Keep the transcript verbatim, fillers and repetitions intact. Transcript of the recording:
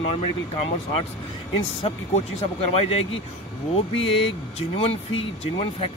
Non medical, commerce, arts, इन सब की coaching सबको करवाई जाएगी, वो भी एक जेन्युइन फी, जेन्युइन।